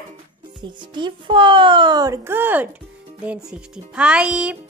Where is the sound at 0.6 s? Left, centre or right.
Centre.